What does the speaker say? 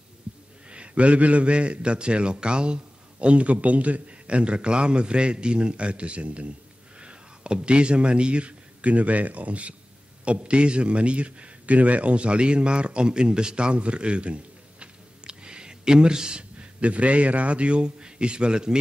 Wel willen wij dat zij lokaal, ongebonden en reclamevrij dienen uit te zenden. Op deze manier kunnen wij ons alleen maar om hun bestaan verheugen. Immers, de vrije radio is wel het